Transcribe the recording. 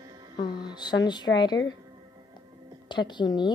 Sunstrider, Tech Unique.